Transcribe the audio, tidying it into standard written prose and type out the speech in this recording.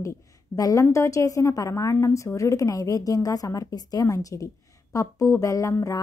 బెల్లంతో చేసిన పరమాన్నం సూర్యుడికి నైవేద్యంగా సమర్పిస్తే మంచిది. పప్పు, బెల్లం,